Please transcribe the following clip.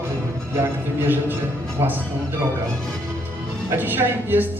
Tym, jak wybierzecie własną drogę. A dzisiaj jest